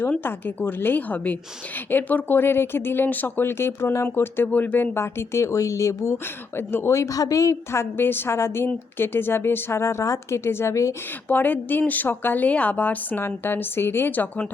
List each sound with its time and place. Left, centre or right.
0.2 s speech: left
6.6 s a woman's voice: left
11.3 s speech: left